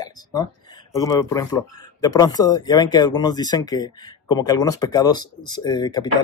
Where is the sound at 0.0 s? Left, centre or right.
Centre.